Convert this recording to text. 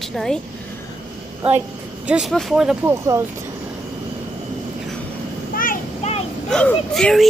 Tonight, like just before the pool closed. Guys, there he